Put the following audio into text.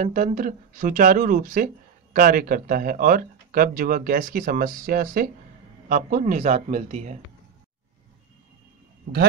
तंत्र सुचारू रूप से कार्य करता है और कब्ज व गैस की समस्या से आपको निजात मिलती है। घर।